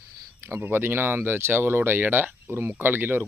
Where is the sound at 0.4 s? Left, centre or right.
Right.